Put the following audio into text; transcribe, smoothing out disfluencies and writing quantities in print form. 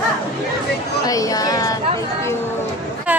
Ayan, thank you.